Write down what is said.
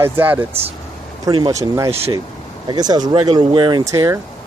That, it's pretty much in nice shape. I guess it has regular wear and tear.